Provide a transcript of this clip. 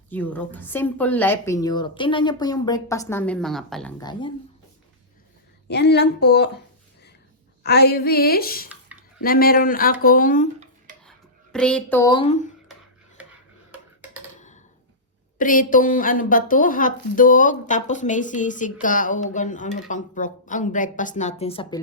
Europe. Simple life in Europe. Tingnan niyo po yung breakfast namin, mga palangga. Yan. Yan lang po. I wish na meron akong pritong ano ba to? Hotdog. Tapos may sisig ka o ano pang ang breakfast natin sa Pilipinas.